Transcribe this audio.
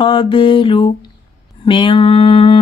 قبل. من.